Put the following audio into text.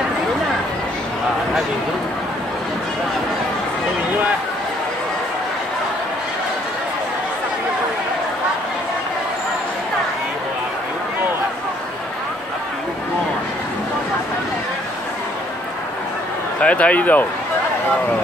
啊，太平館，太平館咩？12號啊，表哥啊，阿表哥啊。睇一睇呢度。